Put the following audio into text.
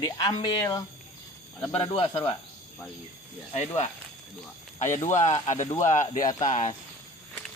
Diambil. Ada dua sarua. Pagi. Ya. Aya dua. Dua. Aya dua, ada dua di atas.